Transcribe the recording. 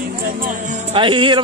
Ay.